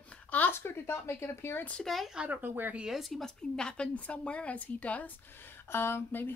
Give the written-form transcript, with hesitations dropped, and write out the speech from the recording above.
Oscar did not make an appearance today. I don't know where he is. He must be napping somewhere, as he does. Maybe.